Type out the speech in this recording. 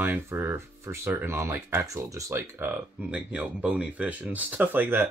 For certain on like actual just like you know, bony fish and stuff like that.